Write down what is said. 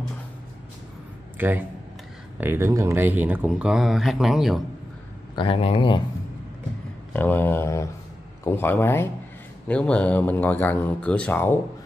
Ok, thì đứng gần đây thì nó cũng có hát nắng vô, có hát nắng nha, mà cũng thoải mái. Nếu mà mình ngồi gần cửa sổ.